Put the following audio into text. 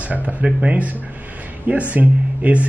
Certa frequência, e assim, esse